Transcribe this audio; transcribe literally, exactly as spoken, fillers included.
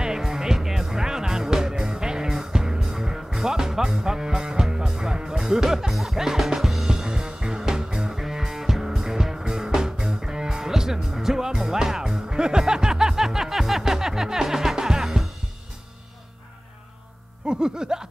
Legs, they get brown on wooden pegs. Cluck, cluck, cluck, cluck, cluck, cluck, cluck, cluck. Listen to 'em laugh.